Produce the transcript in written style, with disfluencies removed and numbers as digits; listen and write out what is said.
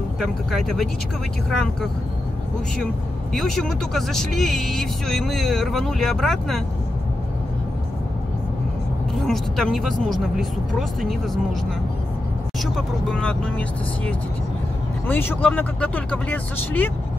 Там какая-то водичка в этих ранках. В общем, мы только зашли, и все, и мы рванули обратно. Потому что там невозможно в лесу, просто невозможно. Еще попробуем на одно место съездить. Мы еще, главное, когда только в лес зашли,